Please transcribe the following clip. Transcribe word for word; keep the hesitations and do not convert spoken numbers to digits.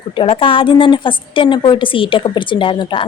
കുട്ടികളൊക്കെ ആദ്യം തന്നെ ഫസ്റ്റ് തന്നെ പോയിട്ട് സീറ്റൊക്കെ പിടിച്ചിട്ടുണ്ടായിരുന്നു കേട്ടോ.